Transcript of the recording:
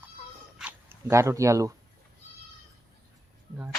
গাটো তিয়ালো।